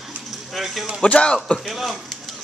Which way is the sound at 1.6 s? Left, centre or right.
Centre.